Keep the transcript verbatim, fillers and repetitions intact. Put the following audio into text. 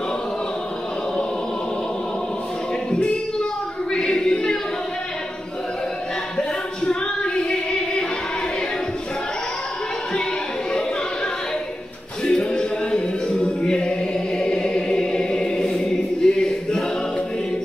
And please, Lord, remember that, that I'm trying everything in my life. I'm trying to gain the victory.